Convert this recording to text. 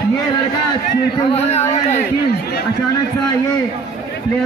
ये लड़का चीरते हुए आया, लेकिन अचानक सा ये।